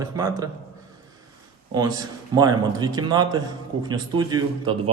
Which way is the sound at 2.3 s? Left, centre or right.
Centre.